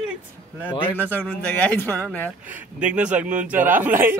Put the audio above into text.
ल देख्न सक्नुहुन्छ गाइज, भनौँ न यार। देख्न सक्नुहुन्छ रामलाई।